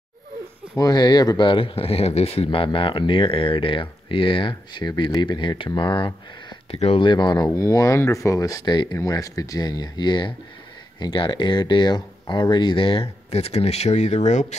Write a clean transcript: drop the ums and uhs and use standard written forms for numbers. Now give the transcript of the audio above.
Well, hey, everybody. This is my Mountaineer Airedale. Yeah, she'll be leaving here tomorrow to go live on a wonderful estate in West Virginia. Yeah, and got an Airedale already there that's going to show you the ropes.